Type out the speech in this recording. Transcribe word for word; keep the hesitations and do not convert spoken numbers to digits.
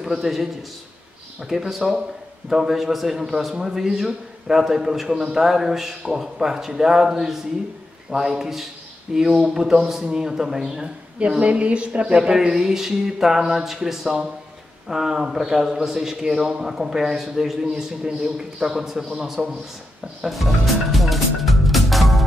Proteger disso. Ok, pessoal? Então vejo vocês no próximo vídeo. Grato aí pelos comentários compartilhados e likes. E o botão do sininho também, né? E a playlist para E a pegar. playlist tá na descrição, ah, para caso vocês queiram acompanhar isso desde o início e entender o que está acontecendo com o nosso almoço.